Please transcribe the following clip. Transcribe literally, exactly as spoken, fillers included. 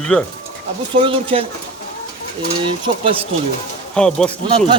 Güzel. Ha, bu soyulurken e, çok basit oluyor. Ha, basit Buna soyuluyor.